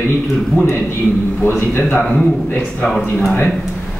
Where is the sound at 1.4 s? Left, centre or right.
Left.